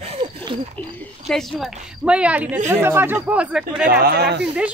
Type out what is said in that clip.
Deci, măi, Aline, trebuie să faci o poză cu nenea Serafim. Deci.